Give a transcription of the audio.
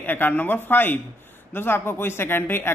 Account number 5। दोस्तों आपका कोई सेकेंडरी।